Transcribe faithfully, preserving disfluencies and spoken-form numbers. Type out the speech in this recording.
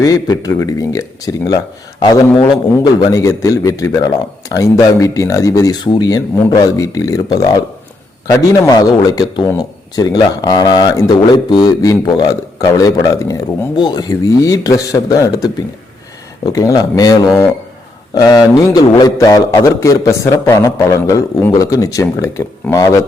பெற்று விடுவீங்க, சரிங்களா? அதன் மூலம் உங்கள் வணிகத்தில் வெற்றி பெறலாம். ஐந்தாம் வீட்டின் அதிபதி சூரியன் மூன்றாவது வீட்டில் இருப்பதால் கடினமாக உழைக்க தோணும், சரிங்களா? ஆனால் இந்த உழைப்பு வீண் போகாது, கவலையப்படாதீங்க. ரொம்ப ஹெவி ட்ரெஷர் தான் எடுத்துப்பீங்க, ஓகேங்களா? மேலும் நீங்கள் உழைத்தால் அதற்கேற்ப சிறப்பான பலன்கள் உங்களுக்கு நிச்சயம் கிடைக்கும். மாத.